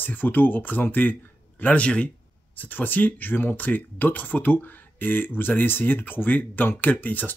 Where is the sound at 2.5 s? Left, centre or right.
Left.